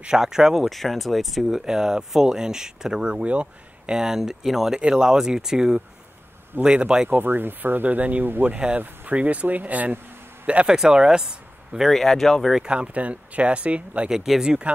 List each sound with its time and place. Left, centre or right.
0.0 s speech: centre
0.7 s speech: centre
7.1 s speech: right; by 11.9 s centre
11.9 s speech: centre
12.6 s speech: right
14.0 s speech: centre